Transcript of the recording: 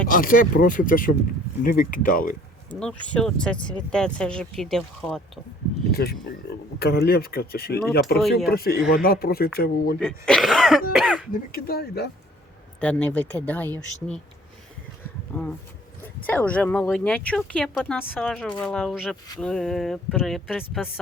А це проситься, щоб не викидали. Ну все, це цвіте, це вже піде в хату. Це ж королевська, це ж Ну, я просив, твоя. просив, і вона проситься у Олі. Не викидай, да? Та не викидаю ж, ні. О. Це вже молоднячок я понасаджувала, вже приспосабливала.